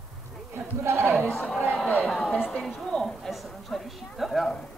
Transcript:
Catturare le sue prede testa in giù, adesso non ci è riuscito.